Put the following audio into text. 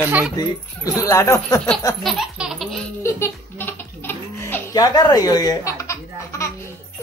नहीं थी लाडो, क्या कर रही हो ये?